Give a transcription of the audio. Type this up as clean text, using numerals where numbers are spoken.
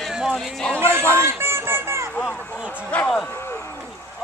Come on, All the way, buddy.